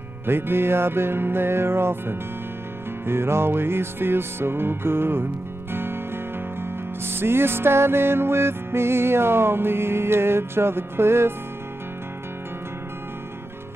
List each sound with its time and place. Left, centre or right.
0.3 s music: right